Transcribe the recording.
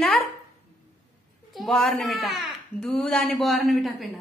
Bournvita, दूध आणि Bournvita पिणार.